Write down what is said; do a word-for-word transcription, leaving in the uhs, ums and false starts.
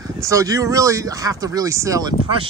So you really have to really sail in pressure.